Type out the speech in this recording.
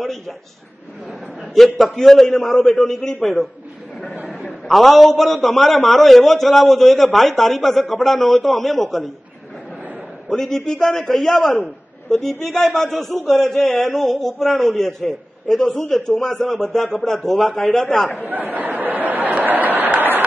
મળી જાય. એક તકિયો લઈને મારો બેટો નીકળી પડ્યો. આવા ઉપર તો તમારે મારો એવો ચલાવવો જોઈએ કે ભાઈ, તારી પાસે કપડાં ન હોય તો અમે મોકલીએ. ઓલી દીપિકાને કહી આવવાનું, તો દીપિકા પાછો શું કરે છે? એનું ઉપરાણું લે છે. એ તો શું છે, ચોમાસામાં બધા કપડા ધોવા કાઢ્યા હતા.